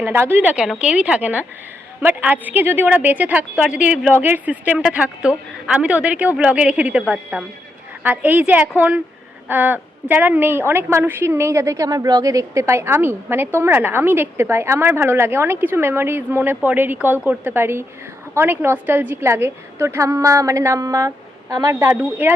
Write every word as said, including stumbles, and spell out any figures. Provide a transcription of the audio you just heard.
না, দাদু দিদা কেন, কেউই থাকে না। বাট আজকে যদি ওরা বেঁচে থাকতো আর যদি এই ব্লগের সিস্টেমটা থাকতো, আমি তো ওদেরকেও ব্লগে রেখে দিতে পারতাম। আর এই যে এখন যারা নেই, অনেক মানুষই নেই যাদেরকে আমার ব্লগে দেখতে পাই আমি, মানে তোমরা না, আমি দেখতে পাই, আমার ভালো লাগে, অনেক কিছু মেমোরিজ মনে পড়ে, রিকল করতে পারি, অনেক নস্টালজিক লাগে। তো ঠাম্মা মানে নাম্মা, আমার দাদু, এরা।